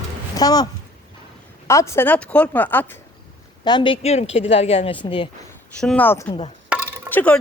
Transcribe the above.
Tamam. At sen at, korkma at. Ben bekliyorum kediler gelmesin diye. Şunun altında. Çık oradan.